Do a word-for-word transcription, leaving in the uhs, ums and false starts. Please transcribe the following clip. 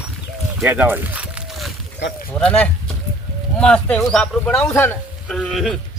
ઘેર જવા દે. છોરાને મસ્ત એવું સાપરું બનાવું છે ને.